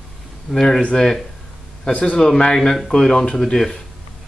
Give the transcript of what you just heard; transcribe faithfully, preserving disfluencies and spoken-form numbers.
And there it is there. So it's just a little magnet glued onto the diff.